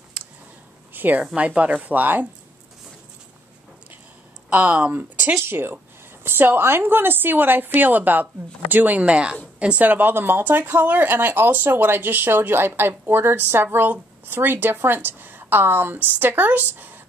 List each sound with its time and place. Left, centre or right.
0.2 s a sound: centre
0.9 s speech: right
1.2 s speech: centre
4.5 s speech: right